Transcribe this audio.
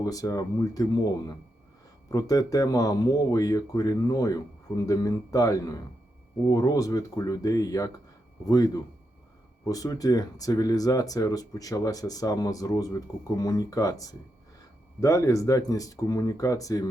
Мультимовним. Проте тема мови є корінною, фундаментальною у розвитку людей як виду. По суті, цивілізація розпочалася саме з розвитку комунікації. Далі здатність комунікації.